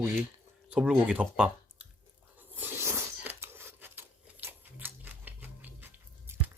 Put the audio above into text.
고기, 소불고기 덮밥.